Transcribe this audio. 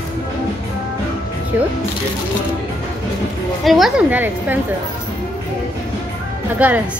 Cute. And it wasn't that expensive. I got a